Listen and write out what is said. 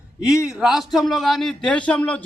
ఈ రాష్ట్రంలో కానీ దేశంలో.